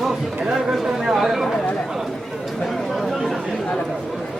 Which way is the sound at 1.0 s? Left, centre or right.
Centre.